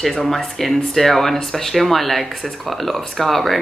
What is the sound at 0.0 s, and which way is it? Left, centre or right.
A woman's voice, centre.